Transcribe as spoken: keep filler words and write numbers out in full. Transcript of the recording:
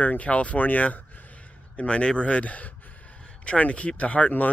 In California, in my neighborhood, trying to keep the heart and lungs.